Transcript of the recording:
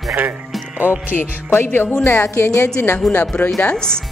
Ehe. Okay. Kwa hivyo huna ya kienyeji na huna broilers?